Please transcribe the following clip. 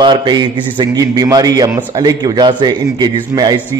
कहीं किसी संगीन बीमारी या मसले की वजह से इनके जिस्म में ऐसी।